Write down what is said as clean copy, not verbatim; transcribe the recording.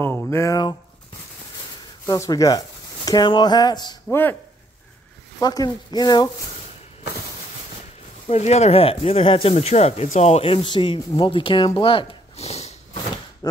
On now. What else we got? Camo hats? What? Fucking, you know. Where's the other hat? The other hat's in the truck. It's all MC Multicam Black.